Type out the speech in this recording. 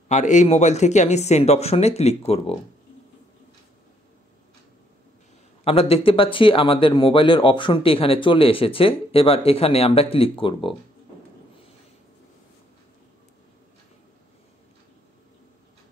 আর এই মোবাইল থেকে আমি সেন্ড অপশনে ক্লিক করব। আমরা দেখতে পাচ্ছি আমাদের মোবাইলের অপশনটি এখানে চলে এসেছে। এবার এখানে আমরা ক্লিক করব।